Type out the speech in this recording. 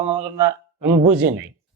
না, আমি বুঝি নাই।